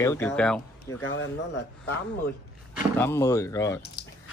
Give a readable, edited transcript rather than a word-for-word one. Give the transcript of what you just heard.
Kéo chiều cao. Chiều cao em nó là 80. 80 rồi.